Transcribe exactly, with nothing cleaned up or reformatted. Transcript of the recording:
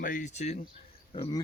için.